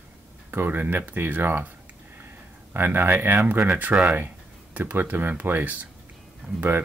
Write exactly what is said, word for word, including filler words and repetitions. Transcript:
go to nip these off. And I am going to try to put them in place, but